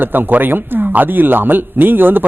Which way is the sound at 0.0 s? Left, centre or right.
Right.